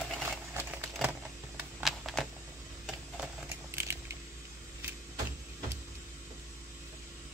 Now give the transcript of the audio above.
(no speech)